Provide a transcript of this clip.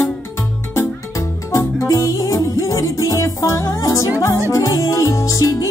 Din hârtie faci bani grei și din